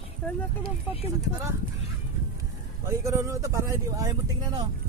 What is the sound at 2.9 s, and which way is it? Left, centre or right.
Speech, centre.